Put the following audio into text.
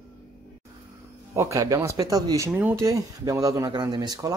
Ok, abbiamo aspettato 10 minuti, abbiamo dato una grande mescolata.